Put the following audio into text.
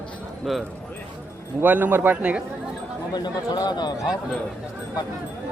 बरं, mobile number पाठ नाही का? मोबाईल नंबर थोडा भाव. बरं.